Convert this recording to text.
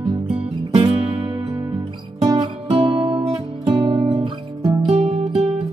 (no speech)